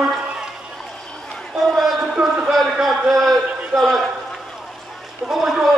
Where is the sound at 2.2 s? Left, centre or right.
Centre.